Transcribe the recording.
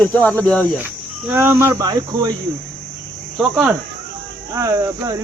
ચમ આટલે બે આવી યાર? મારું બાઈક ખોવાઈ ગયું. ચોકણ? હા, આપણા.